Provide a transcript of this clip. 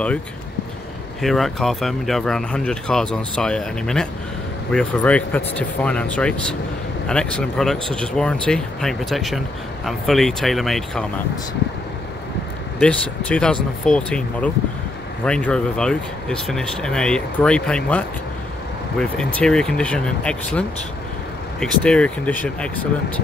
Vogue. Here at Carphone we do have around 100 cars on site at any minute. We offer very competitive finance rates and excellent products such as warranty, paint protection and fully tailor-made car mats. This 2014 model Range Rover Vogue is finished in a grey paintwork with interior condition in excellent, exterior condition excellent.